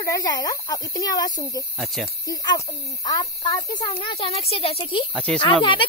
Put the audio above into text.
डर जाएगा अब इतनी आवाज सुन के। अच्छा, आपके सामने अचानक से जैसे कि अच्छा इसमें आप यहाँ पे।